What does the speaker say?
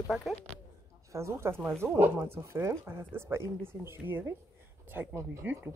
Backe. Ich versuche das mal so nochmal zu filmen, weil das ist bei ihm ein bisschen schwierig. Zeig mal, wie süß du